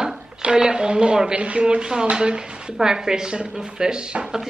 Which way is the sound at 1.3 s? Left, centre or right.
Right.